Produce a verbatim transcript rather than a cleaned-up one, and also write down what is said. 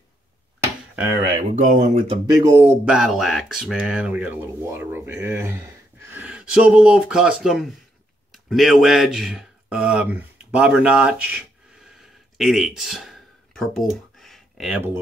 All right, we're going with the big old battle axe, man. We got a little water over here. Silverloaf Custom, nail wedge, um, bobber notch, eight eighths, purple abalone.